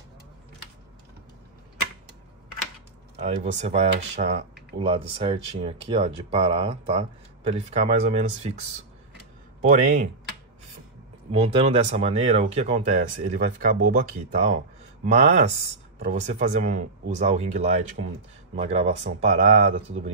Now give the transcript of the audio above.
Aí você vai achar o lado certinho aqui, ó, de parar, tá? Pra ele ficar mais ou menos fixo. Porém, montando dessa maneira, o que acontece? Ele vai ficar bobo aqui, tá? Ó. Mas, pra você usar o ring light como uma gravação parada, tudo bonitinho.